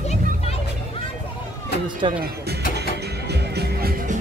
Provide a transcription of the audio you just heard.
30 টাকা।